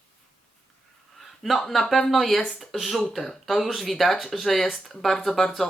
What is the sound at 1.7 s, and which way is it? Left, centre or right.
Speech, centre.